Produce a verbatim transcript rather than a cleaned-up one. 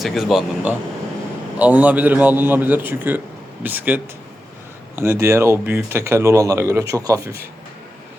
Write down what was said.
Sekiz bandında. Alınabilir mi? Alınabilir çünkü bisiklet hani diğer o büyük tekerli olanlara göre çok hafif.